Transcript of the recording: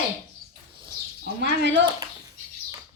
ออกมาไหมลูก